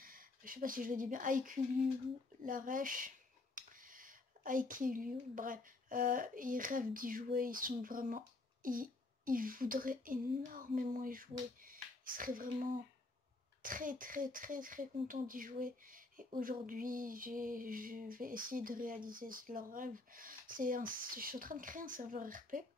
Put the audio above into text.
Je sais pas si je le dis bien, Aikulu Laresh, Aikulu, bref, ils rêvent d'y jouer, ils sont vraiment, ils voudraient énormément y jouer, ils seraient vraiment très très très très contents d'y jouer. Et aujourd'hui, je vais essayer de réaliser leur rêve. Je suis en train de créer un serveur RP.